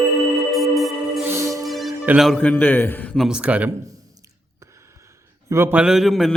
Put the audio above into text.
എല്ലാവർക്കും എന്റെ നമസ്കാരം. ഇവ പലരും എന്നെ